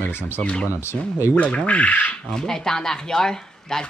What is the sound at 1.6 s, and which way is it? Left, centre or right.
Speech, left.